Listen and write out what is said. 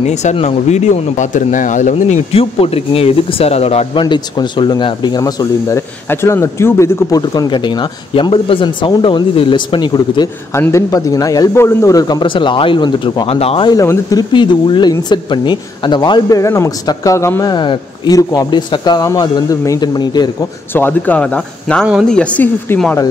Sir, நான் உங்கள் video ஒன்று பார்த்துருந்தேன், அதில் வந்து நீங்கள் டியூப் போட்டிருக்கீங்க, எதுக்கு சார், அதோட அட்வான்டேஜ் கொஞ்சம் சொல்லுங்கள் அப்படிங்கிற மாதிரி சொல்லியிருந்தார். ஆக்சுவலாக அந்த டியூப் எதுக்கு போட்டிருக்கோன்னு கேட்டிங்கன்னா 80% சவுண்டை வந்து இது லெஸ் பண்ணி கொடுக்குது. அண்ட் then பார்த்தீங்கன்னா எல்போலேருந்து ஒரு கம்ப்ரஸரில் ஆயில் வந்துட்டு இருக்கும். அந்த ஆயிலை வந்து திருப்பி இது உள்ளே இன்செர்ட் பண்ணி அந்த வால்பிளேடை நமக்கு ஸ்டக் ஆகாமல் இருக்கும், அப்படியே ஸ்டக் ஆகாமல் அது வந்து மெயின்டைன் பண்ணிகிட்டே இருக்கும். ஸோ அதுக்காக தான் நாங்கள் வந்து SC50 மாடலில்.